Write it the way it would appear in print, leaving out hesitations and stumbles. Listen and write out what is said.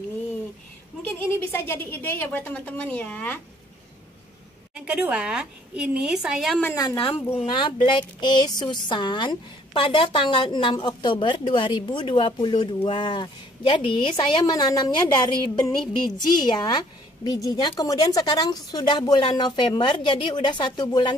Mungkin ini bisa jadi ide ya buat teman-teman ya. Yang kedua, ini saya menanam bunga Black A Susan pada tanggal 6 Oktober 2022. Jadi saya menanamnya dari benih biji ya. Bijinya kemudian sekarang sudah bulan November, jadi udah 1 bulan.